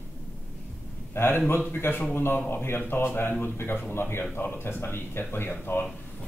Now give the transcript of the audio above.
Det här är en multiplikation av heltal, det här är en multiplikation av heltal och testa likhet på heltal.